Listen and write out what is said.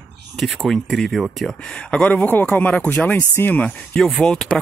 Que ficou incrível aqui, ó. Agora eu vou colocar o maracujá lá em cima e eu volto para